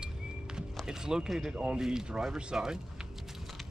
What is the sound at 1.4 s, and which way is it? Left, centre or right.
Speech, right.